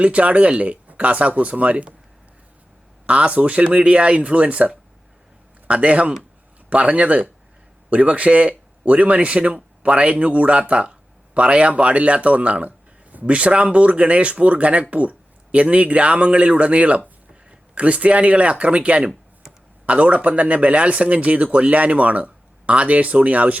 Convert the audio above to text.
ചാടുകയല്ലേ കാസാക്കൂസന്മാർ. ആ social media influencer അദ്ദേഹം പറഞ്ഞത് ഒരുപക്ഷേ ഒരു മനുഷ്യനും പറഞ്ഞുകൂടാത്ത, പറയാൻ പാടില്ലാത്ത ഒന്നാണ്. ബിഷ്രാംപൂർ, ഗണേഷ്പൂർ, ഖനക്പൂർ എന്നീ ഗ്രാമങ്ങളിലുടനീളം ക്രിസ്ത്യാനികളെ ആക്രമിക്കാനും അതോടൊപ്പം തന്നെ ബലാത്സംഗം ചെയ്ത് കൊല്ലാനുമാണ് ആദേശ് സോണി ആവശ്യം.